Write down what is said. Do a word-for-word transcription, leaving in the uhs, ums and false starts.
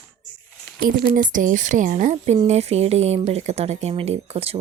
ഇത് പിന്നെ stay free ആണ്. പിന്നെ ഫീഡ് ചെയ്യുമ്പോഴൊക്കെ തുടയ്ക്കാൻ വേണ്ടി കുറച്ച്.